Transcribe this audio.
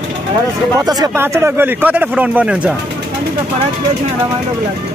50को 5वटा गोली कतिवटा फुटाउनु पर्ने हुन्छ?